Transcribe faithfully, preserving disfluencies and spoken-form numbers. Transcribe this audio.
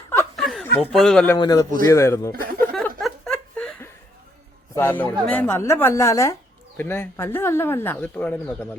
മുപ്പത് കൊല്ലം മുന്നേ അത് പുതിയതായിരുന്നു. സാറിന് കൊടുത്തു. അമ്മേ, നല്ല പല്ലാലേ. പിന്നെ. പല്ല് നല്ല പല്ല. അതിപ്പോ വേണേലും വെക്കാം. നല്ല.